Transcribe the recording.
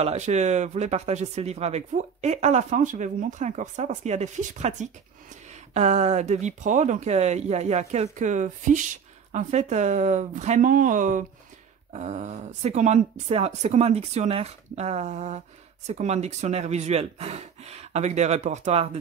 Voilà, je voulais partager ce livre avec vous. Et à la fin, je vais vous montrer encore ça parce qu'il y a des fiches pratiques de VPro. Donc, il y a quelques fiches. En fait, vraiment, c'est comme un dictionnaire. C'est comme un dictionnaire visuel avec des répertoires de